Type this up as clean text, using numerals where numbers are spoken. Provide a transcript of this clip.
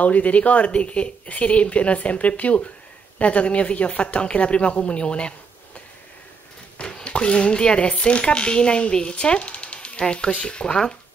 Bauli dei ricordi che si riempiono sempre più, dato che mio figlio ha fatto anche la prima comunione. Quindi adesso in cabina invece, eccoci qua.